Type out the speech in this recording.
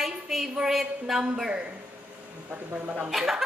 My favorite number. Pati ba naman number?